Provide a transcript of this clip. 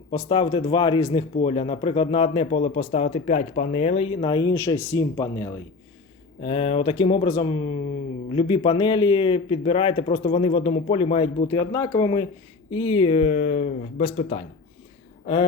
Поставити два різних поля. Наприклад, на одне поле поставити 5 панелей, на інше 7 панелей. Отаким образом, любі панелі підбирайте, просто вони в одному полі мають бути однаковими і без питань.